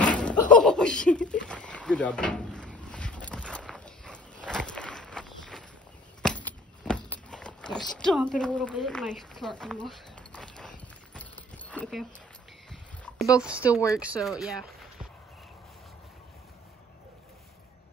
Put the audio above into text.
Oh, shit. Good job. I stomp it a little bit. My cart came off. Okay. They both still work, so yeah.